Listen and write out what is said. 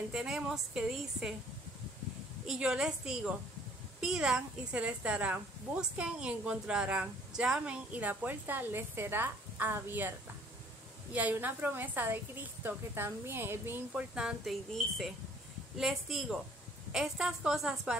Tenemos que dice: y yo les digo, pidan y se les dará, busquen y encontrarán, llamen y la puerta les será abierta. Y hay una promesa de Cristo que también es bien importante y dice: les digo, estas cosas para